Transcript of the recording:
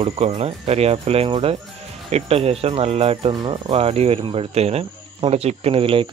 കൊടുക്കുകയാണ്. കരിയാപ്പിലയും കൂടെ ഇട്ട ശേഷം നല്ലതായിട്ടൊന്ന് വാടി വരുമ്പോഴത്തേന് നമ്മുടെ ചിക്കൻ ഇതിലേക്ക്.